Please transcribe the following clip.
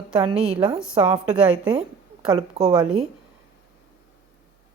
మొత్తాన్ని ఇలా సాఫ్ట్గా అయితే కలుపుకోవాలి.